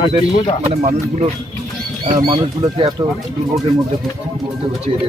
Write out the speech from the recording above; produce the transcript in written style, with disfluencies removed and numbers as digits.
মানে মানুষগুলোকে এত দুর্ভোগের মধ্যে ভুগতে হচ্ছে এদের।